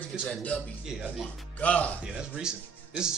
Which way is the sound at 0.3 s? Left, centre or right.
Left.